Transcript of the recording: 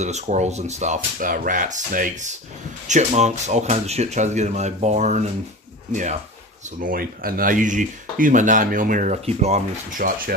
Squirrels and stuff, rats, snakes, chipmunks, all kinds of shit tries to get in my barn, and yeah, it's annoying. And I usually use my 9mm. I keep it on me with some shot shell.